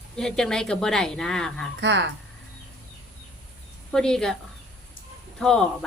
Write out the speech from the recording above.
เฮ็ดจั่งใดก็บ่ได้นะค่ะ ค่ะ พอดีก็ท้อ